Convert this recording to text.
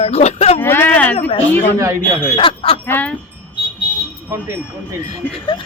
কথা বলে হ্যাঁ, কি আইডিয়া হয়ে গেছে। হ্যাঁ। Content content.